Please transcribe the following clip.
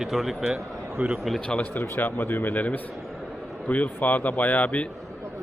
Hidrolik ve kuyruk mili çalıştırıp şey yapma düğmelerimiz. Bu yıl fuarda bayağı bir